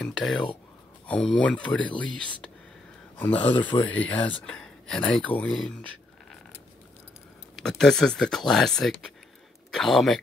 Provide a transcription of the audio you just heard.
Tail on one foot at least. On the other foot he has an ankle hinge. But this is the classic comic.